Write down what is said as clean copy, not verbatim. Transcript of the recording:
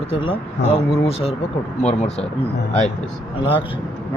ಕೊಡ್ತಿರಲ್ಲ, ಅವಾಗ 3-3 ಸಾವಿರ ರೂಪಾಯಿ ಕೊಡ್ರಿ. 3-3 ಸಾವಿರ. ಆಯ್ತು. ಅಲ್ಲಿ ಹಾಕ್ರಿ.